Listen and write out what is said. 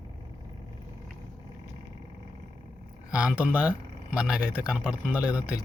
ఆంతుందా మరి నాకైతే కనపడుతుందా లేదో.